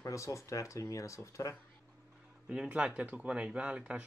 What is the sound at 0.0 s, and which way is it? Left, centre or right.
Speech, left.